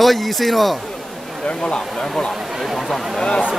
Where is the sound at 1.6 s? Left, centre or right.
Left.